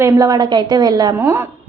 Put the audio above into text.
వేములవాడకి అయితే వెళ్ళాము.